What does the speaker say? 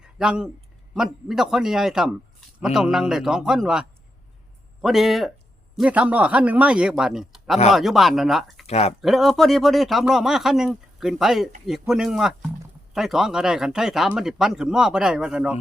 ยังมันมีแต่คนใหญ่ซ้ำ มันต้องนั่งได้สองคนวะ พอดีมีสามล้อคันหนึ่งมาอีกบาดนี้ สามล้ออยู่บ้านนั่นล่ะ ครับ ก็เลย เออ พอดี พอดี สามล้อมาคันหนึ่ง ขึ้นไปอีกผู้หนึ่งว่า ใส่สองก็ได้ คันใส่สามมันสิปั่นขึ้นมอบ่ได้ว่าซั่นดอก